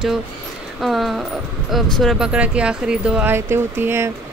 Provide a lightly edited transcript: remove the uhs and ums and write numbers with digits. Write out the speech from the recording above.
जो सूरह बकरा की आखिरी दो आयतें होती हैं।